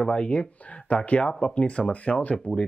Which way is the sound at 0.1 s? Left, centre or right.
Left.